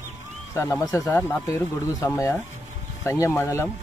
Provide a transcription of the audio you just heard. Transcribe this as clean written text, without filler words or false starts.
Sir నమస్తే sir, నా పేరు గొడుగు సమ్మయ్య, సంగెం మండలం.